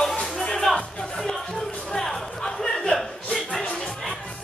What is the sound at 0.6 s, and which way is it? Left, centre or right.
Music, centre.